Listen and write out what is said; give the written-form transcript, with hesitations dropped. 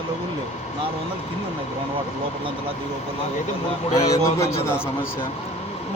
కూడా లేవు. 400 కింద ఉన్నాయి గ్రౌండ్ వాటర్ లోపలంతలా దిగువ. ఎందుకు వచ్చింది ఆ సమస్య?